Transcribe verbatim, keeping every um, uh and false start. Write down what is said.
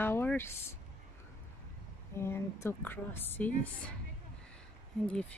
Flowers and two crosses. And if